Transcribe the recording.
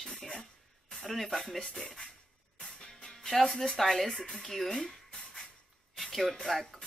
Here. I don't know if I've missed it. Shout out to the stylist, Gyun. She killed, like,